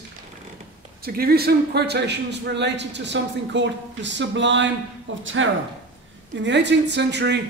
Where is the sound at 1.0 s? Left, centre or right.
Right.